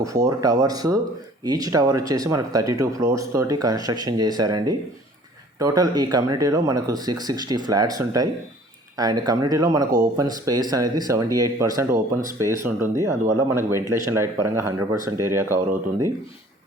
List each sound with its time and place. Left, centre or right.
0.0 s speech: centre